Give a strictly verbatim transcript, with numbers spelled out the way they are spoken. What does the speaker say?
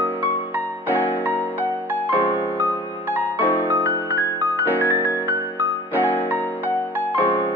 (no speech)